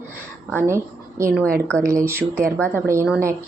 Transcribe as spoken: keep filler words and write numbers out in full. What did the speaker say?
અને ઈનો એડ કરી લઈશું. ત્યારબાદ આપણે ઈનોને.